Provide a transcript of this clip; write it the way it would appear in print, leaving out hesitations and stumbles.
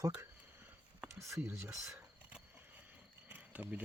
Ufak sıyıracağız. Tabii.